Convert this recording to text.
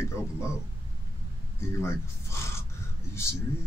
Go below. And you're like, fuck, are you serious?